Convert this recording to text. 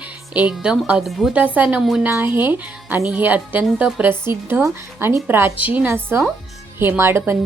एकदम अद्भुत असा नमुना आहे आणि हे अत्यंत प्रसिद्ध आणि प्राचीन असं हेमाडपंथी.